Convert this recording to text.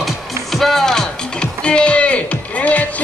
3、2、1。